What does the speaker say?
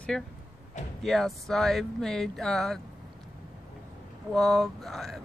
Here? Yes, I've made, well,